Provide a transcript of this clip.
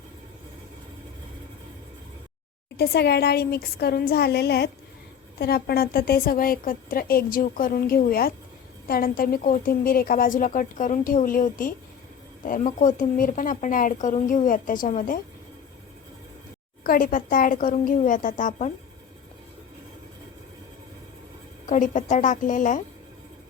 इथे सगळ्या डाळी मिक्स करून झालेल्या आहेत. तर आपण आता ते सगळं एकत्र एकजीव करून घेऊयात. त्यानंतर मी कोथिंबीर एका बाजूला कट करून ठेवली होती, तर मग कोथिंबीर पण आपण ॲड करून घेऊयात त्याच्यामध्ये. कढीपत्ता ॲड करून घेऊयात. आता आपण कढीपत्ता टाकलेला आहे.